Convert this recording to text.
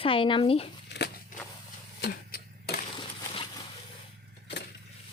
ใส่นำนี่